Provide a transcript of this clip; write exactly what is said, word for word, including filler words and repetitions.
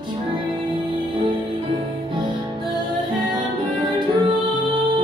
Tree, the hammer.